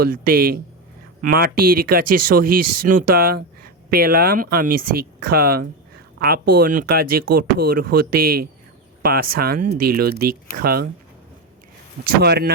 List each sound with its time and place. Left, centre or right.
0.0 s speech: right
9.6 s speech: right
9.9 s speech: right
12.0 s speech: right